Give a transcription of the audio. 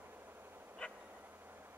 (no speech)